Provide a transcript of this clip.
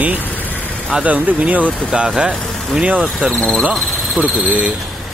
அதை வந்து விநியோகத்துக்காக விநியோகஸ்தர் மூலம் கொடுக்குது.